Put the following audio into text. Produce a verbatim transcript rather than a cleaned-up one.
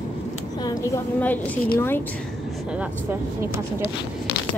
Um, you got an emergency light, so that's for any passenger. So.